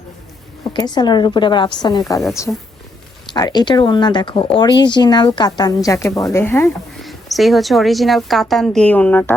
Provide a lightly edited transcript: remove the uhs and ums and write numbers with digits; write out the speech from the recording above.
ওকে, সালোয়ারের উপরে আবার আফসানের কাজ আছে। আর এটার ওড়না দেখো, অরিজিনাল কাতান যাকে বলে, হ্যাঁ, সেই হচ্ছে অরিজিনাল কাতান দিয়ে ওড়নাটা।